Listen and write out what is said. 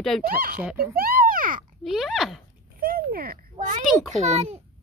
Don't touch it. Yeah. Stinkhorn.